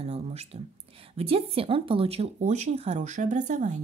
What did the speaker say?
Olmuşdu. В детстве он получил очень хорошее образование.